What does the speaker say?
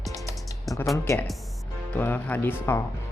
เราก็ต้องแกะ ตัวฮาร์ดดิสก์ออก